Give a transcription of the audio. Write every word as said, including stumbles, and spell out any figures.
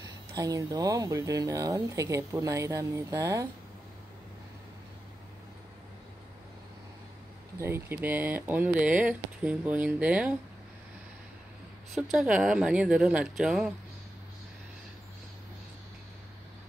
상인도 물들면 되게 예쁜 아이랍니다. 저희 집의 오늘의 주인공인데요. 숫자가 많이 늘어났죠.